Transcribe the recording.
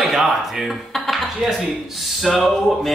My God, dude. She asked me so many.